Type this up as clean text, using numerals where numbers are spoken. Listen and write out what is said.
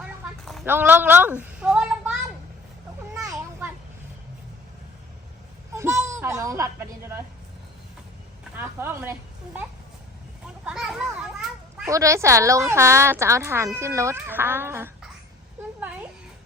ลงก่อน ลงลงลง โอ้ลงก่อนลงคนไหนลงก่อน พาน้องหลัดไปดินเลย อ่ะห้องมาเลย ผู้โดยสารลงค่ะ จะเอาถ่านขึ้นรถค่ะ ขึ้นไป